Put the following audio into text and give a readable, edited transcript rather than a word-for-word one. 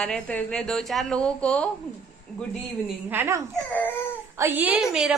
रहे तो इसलिए दो चार लोगों को गुड इवनिंग, है ना। और ये मेरा।